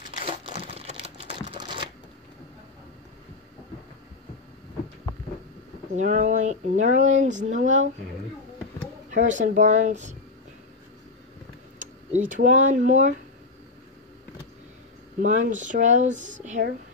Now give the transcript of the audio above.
Nerlens Noel, Harrison Barnes, E'Twaun Moore, Montrezl Harrell.